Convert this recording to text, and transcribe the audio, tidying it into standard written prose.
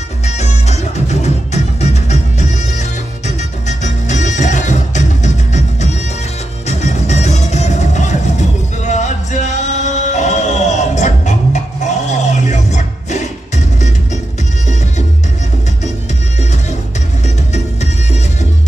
Raja.